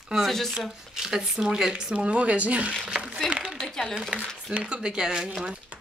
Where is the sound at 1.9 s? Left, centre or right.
Right.